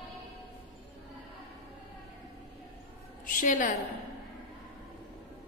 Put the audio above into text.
Shelar.